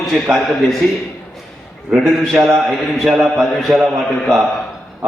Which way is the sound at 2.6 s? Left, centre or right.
Centre.